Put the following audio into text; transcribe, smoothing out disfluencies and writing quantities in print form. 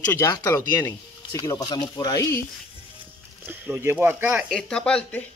Muchos ya hasta lo tienen. Así que lo pasamos por ahí. Lo llevo acá, esta parte.